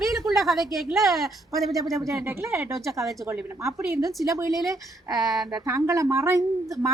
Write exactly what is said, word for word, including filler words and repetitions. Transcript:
வீட்டுக்குள்ள கதை கேட்கல, பத பத பத பத டொச்சை கதைச்சு கொள்ளிவிடும். அப்படி இருந்தும் சில வேளையில அஹ், அந்த தங்களை மறைந்து.